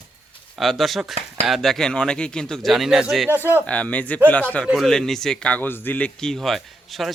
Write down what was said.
দর্শক দেখেন, অনেকেই কিন্তু জানি না যে মেঝে প্লাস্টার করলে নিচে কাগজ দিলে কি হয়। সরাসরি।